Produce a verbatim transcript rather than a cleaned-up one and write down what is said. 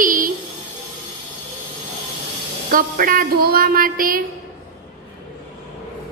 કપડાં ધોવા માટે.